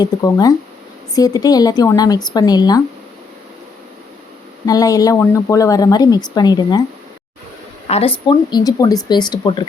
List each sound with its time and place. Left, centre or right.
0.0 s a woman's voice: centre
4.6 s a woman's voice: centre
7.9 s a woman's voice: left